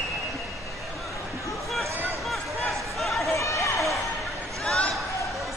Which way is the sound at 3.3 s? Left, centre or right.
Left.